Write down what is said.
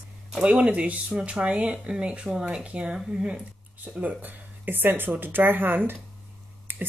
What you want to do is you just want to try it and make sure, like, yeah. So look, essential, the dry hand is